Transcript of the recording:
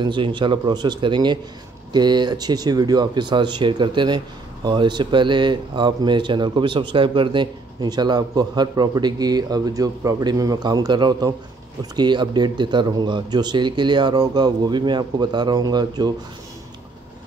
से इंशाल्लाह प्रोसेस करेंगे कि अच्छी अच्छी वीडियो आपके साथ शेयर करते रहें। और इससे पहले आप मेरे चैनल को भी सब्सक्राइब कर दें। इंशाल्लाह आपको हर प्रॉपर्टी की, अब जो प्रॉपर्टी में मैं काम कर रहा होता हूँ उसकी अपडेट देता रहूँगा। जो सेल के लिए आ रहा होगा वो भी मैं आपको बता रहा हूँ, जो।